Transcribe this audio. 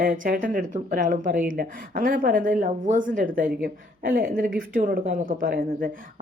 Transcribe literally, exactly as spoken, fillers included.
ചേട്ടന്റെ അടുത്തും ഒരാളും പറയില്ല. അങ്ങനെ പറയുന്നത് ലവേഴ്സിന്റെ അടുത്തായിരിക്കും, അല്ലേ? എന്തെങ്കിലും ഗിഫ്റ്റ് കൊണ്ട് കൊടുക്കാമെന്നൊക്കെ പറയുന്നത്.